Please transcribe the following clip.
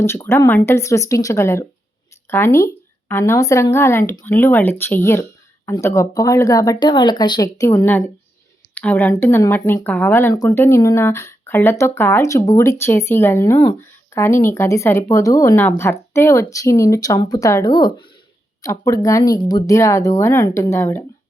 నుంచి కూడా మంటలు సృష్టించగలరు. కానీ అనవసరంగా అలాంటి పనులు వాళ్ళు చెయ్యరు. అంత గొప్పవాళ్ళు కాబట్టే వాళ్ళకి ఆ శక్తి ఉన్నది. ఆవిడ అంటుందన్నమాట, నేను కావాలనుకుంటే నిన్ను నా కళ్ళతో కాల్చి బూడిద చేసేయగలను, కానీ నీకు అది సరిపోదు, నా భర్తే వచ్చి నిన్ను చంపుతాడు, అప్పుడు కానీ నీకు బుద్ధి రాదు అని అంటుంది ఆవిడ.